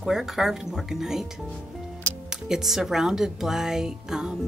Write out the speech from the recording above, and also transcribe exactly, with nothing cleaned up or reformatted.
Square carved morganite. It's surrounded by um,